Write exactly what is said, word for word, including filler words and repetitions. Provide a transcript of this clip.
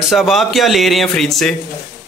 साहब, आप क्या ले रहे हैं फ्रिज से?